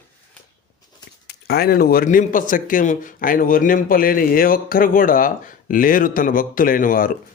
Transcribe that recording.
ఆయనను వర్ణింప సఖ్యము, ఆయన వర్ణింపలేని ఏ ఒక్కరు కూడా లేరు తన భక్తులైన వారు.